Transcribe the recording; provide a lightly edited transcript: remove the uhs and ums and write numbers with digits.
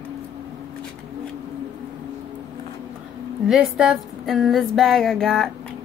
This stuff in this bag I got.